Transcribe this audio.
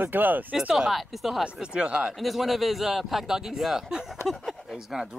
Close. It's still hot. It's still hot. It's still hot. And there's one of his pack doggies. Yeah. He's gonna.